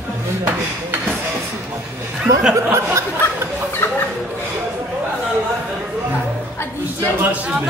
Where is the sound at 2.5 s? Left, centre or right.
Right.